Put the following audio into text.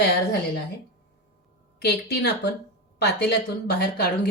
तयार झालेला आहे. केक टीन आपण पातेल्यातून बाहेर काढून.